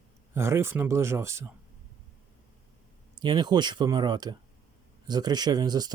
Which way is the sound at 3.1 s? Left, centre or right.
Centre.